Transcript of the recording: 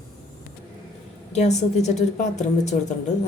Gas കത്തിച്ചിട്ടൊരു പാത്രം വെച്ച് കൊടുത്തിട്ടുണ്ട്.